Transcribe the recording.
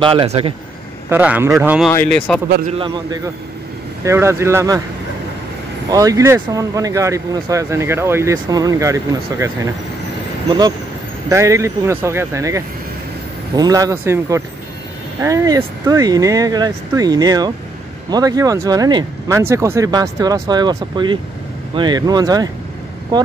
बालेछ क्या। तर हाम्रो ठाउँमा अहिले 77 जिल्ला मध्येको एउटा जिल्लामा अहिलेसम्म पनि गाडी पुग्न सकेको छैन केटा, अहिलेसम्म पनि गाडी पुग्न सकेको छैन, मतलब डाइरेक्टली पुग्न सकेको छैन क्या। हुम्लाको सिमकोट ए यस्तो हिँडे केटा, यस्तो हिँडे हो। म त के भन्छु भने नि, मान्छे कसरी बाँच्थ्यो होला 100 वर्ष पहिले भनेर हेर्नु मन छ भने।